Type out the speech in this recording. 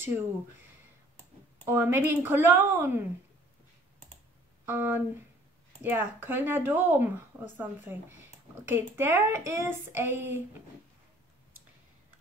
To, or maybe in Cologne, on, yeah, Kölner Dom or something. Okay, there is a